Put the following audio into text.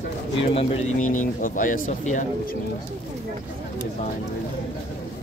Do you remember the meaning of Hagia Sophia, which means divine wisdom?